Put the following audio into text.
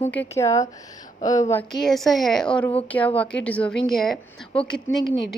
कि क्या वाकई ऐसा है और वो क्या वाकई डिज़र्विंग है, वो कितने की नीडी।